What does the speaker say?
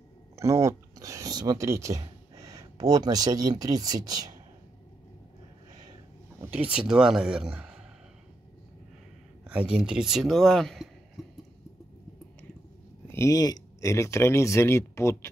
Ну вот, смотрите, плотность 1,30, 32, наверное. 1,32. И электролит залит под